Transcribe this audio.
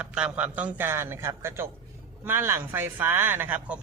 ตามความต้องการนะครับ กระจกม่านหลังไฟฟ้านะครับครบ